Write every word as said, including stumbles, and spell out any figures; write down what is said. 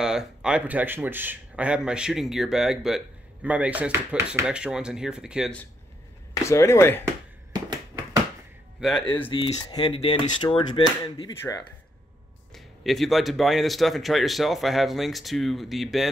Uh, eye protection, which I have in my shooting gear bag, but it might make sense to put some extra ones in here for the kids. So anyway, that is the handy dandy storage bin and B B trap. If you'd like to buy any of this stuff and try it yourself, I have links to the bin.